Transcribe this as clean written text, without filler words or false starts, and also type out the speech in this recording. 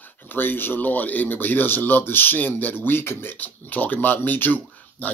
Praise the Lord. Amen. But he doesn't love the sin that we commit. I'm talking about me too. Now,